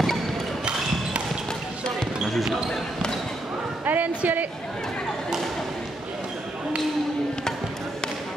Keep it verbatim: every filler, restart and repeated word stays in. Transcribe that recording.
Bien jugé. Allez, Annecy, allez.